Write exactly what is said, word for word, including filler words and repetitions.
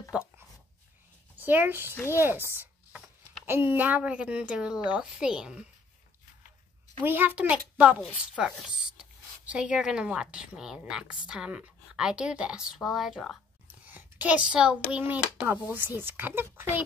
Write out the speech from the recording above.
Here she is. And now we're gonna do a little theme. We have to make bubbles first. So you're gonna watch me next time I do this while I draw. Okay, so we made bubbles. He's kind of creepy.